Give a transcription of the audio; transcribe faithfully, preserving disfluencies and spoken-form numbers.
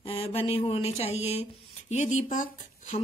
बने होने चाहिए। ये दीपक हम।